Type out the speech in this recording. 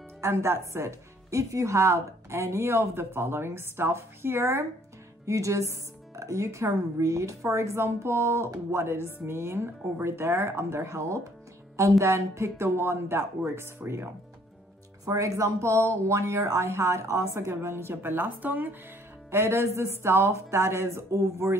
And that's it. If you have any of the following stuff here, you can read, for example, what it is mean over there under help, and then pick the one that works for you. For example, one year I had außergewöhnliche Belastung. It is the stuff that is over